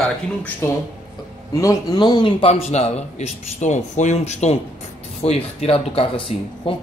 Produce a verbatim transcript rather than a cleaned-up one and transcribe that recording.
Aqui num pistão, não, não limpámos nada. Este pistão foi um pistão que foi retirado do carro assim, com